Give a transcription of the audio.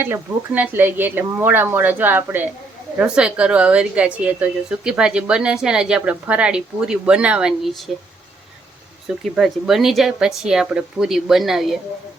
એટલે ભૂખ નથી લાગી, એટલે મોડા મોડા જો આપણે રસોઈ કરવા વર્ગા છીએ. તો જો સૂકી ભાજી બને છે ને, હજી આપણે ફરાળી પૂરી બનાવવાની છે. સૂકી ભાજી બની જાય પછી આપણે પૂરી બનાવીએ.